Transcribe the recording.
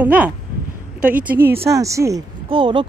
が1、2、3、4、5、6。